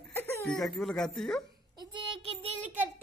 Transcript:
टीका क्यों लगाती हो? इसलिए कि दिल करता।